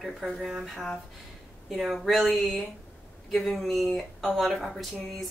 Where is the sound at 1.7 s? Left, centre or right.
Centre.